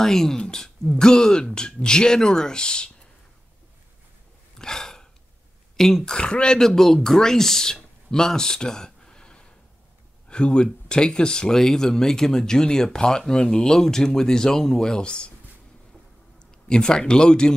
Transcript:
Good, generous, incredible grace master who would take a slave and make him a junior partner and load him with his own wealth. In fact, load him